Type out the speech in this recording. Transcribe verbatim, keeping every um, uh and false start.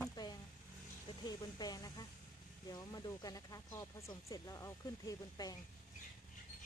แปลง ไปเทบนแปลงนะคะ เดี๋ยวมาดูกันนะคะ พอผสมเสร็จเราเอาขึ้นเทบนแปลง